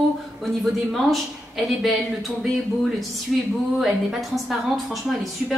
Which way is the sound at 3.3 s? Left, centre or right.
Centre.